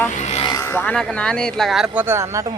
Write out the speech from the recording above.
వానకు నాని ఇట్లా కారిపోతుంది అన్నట్టు.